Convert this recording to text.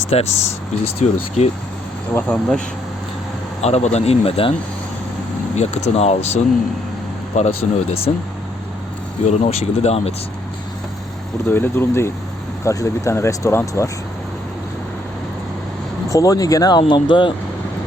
Ters. Biz istiyoruz ki vatandaş arabadan inmeden yakıtını alsın, parasını ödesin, yoluna o şekilde devam etsin. Burada öyle durum değil. Karşıda bir tane restoran var. Polonya genel anlamda.